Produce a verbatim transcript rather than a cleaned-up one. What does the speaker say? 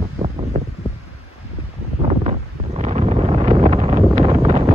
(no speech)